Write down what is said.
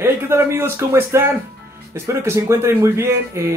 Hey, ¿qué tal amigos? ¿Cómo están? Espero que se encuentren muy bien.